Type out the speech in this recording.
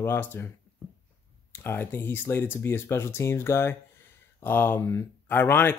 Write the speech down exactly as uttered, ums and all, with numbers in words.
Roster. I think he's slated to be a special teams guy. Um, ironically,